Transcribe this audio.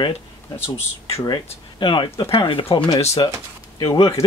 That's all correct. And apparently the problem is that it'll work with